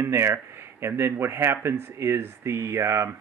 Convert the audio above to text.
In there, and then what happens is the